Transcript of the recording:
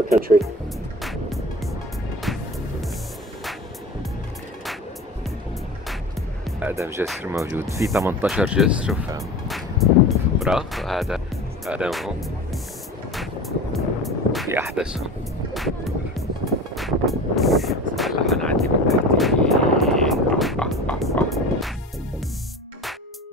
Country. أقدم جسر موجود في 18 جسر في براغ، هذا أقدمهم في أحدثهم. هلا حنعدي من تحتيه.